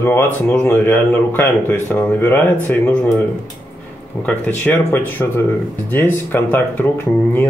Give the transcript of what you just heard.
Отмываться нужно реально руками, то есть она набирается и нужно как-то черпать что-то. Здесь контакт рук не